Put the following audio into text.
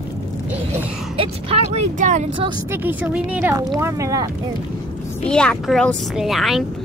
It's partly done. It's all sticky, so we need to warm it up and see that gross slime.